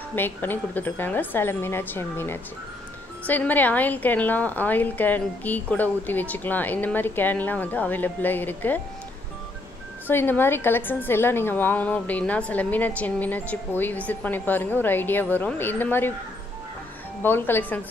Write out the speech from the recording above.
Make பண்ணி கொடுத்துட்ருக்காங்க Salem Meenakshi and Meenakshi. So இந்த மாதிரி ஆயில் கேன்லாம், oil can key கூட ஊற்றி வச்சுக்கலாம். இந்த மாதிரி கேன்லாம் வந்து அவைலபிளாக இருக்குது. ஸோ இந்த மாதிரி கலெக்ஷன்ஸ் எல்லாம் நீங்கள் வாங்கணும் அப்படின்னா சில மீனாட்சி அண்ட் மீனாட்சி போய் விசிட் பண்ணி பாருங்கள், ஒரு ஐடியா வரும். இந்த மாதிரி பவுல் கலெக்ஷன்ஸ்.